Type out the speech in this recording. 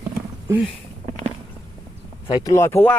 ใส่ลอยเพราะว่า